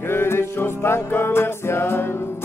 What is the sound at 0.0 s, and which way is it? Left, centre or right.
Music, left.